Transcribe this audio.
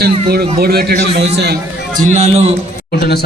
Board పెట్టడం బహుశా జిల్లాలో ఉంటున్న.